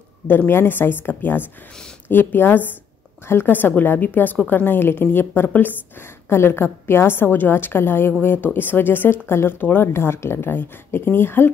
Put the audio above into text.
दरमियाने size का प्याज। ये प्याज हल्का सा गुलाबी प्याज को करना है, लेकिन ये पर्पल कलर का प्याज था वो जो आजकल आए हुए हैं, तो इस वजह से कलर थोड़ा डार्क लग रहा है, लेकिन ये हल्का।